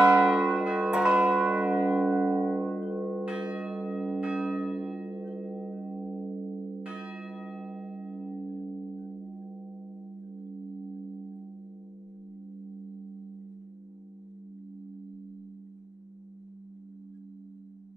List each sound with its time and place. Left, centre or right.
0.0 s church bell: right
1.9 s music: centre
3.0 s church bell: centre
3.3 s church bell: right
4.2 s church bell: right
5.0 s singing bowl: right
5.3 s singing bowl: centre
6.8 s church bell: right
7.2 s bell: centre
8.7 s singing bowl: centre
10.9 s singing bowl: centre